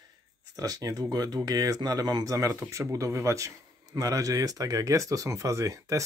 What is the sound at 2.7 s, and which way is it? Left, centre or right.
Speech, right.